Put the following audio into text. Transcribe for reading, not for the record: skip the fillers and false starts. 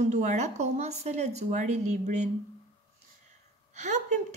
Përfunduar akoma së lexuari librin. Hapim.